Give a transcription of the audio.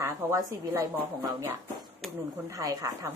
เพราะว่าซีวิไลมอลของเราเนี่ยอุดหนุนคนไทยค่ะทำ